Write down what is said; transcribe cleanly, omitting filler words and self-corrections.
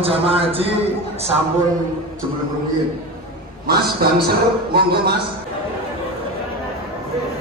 Jamaah haji sampun jumeneng rumiyin. Mas Banser, monggo Mas.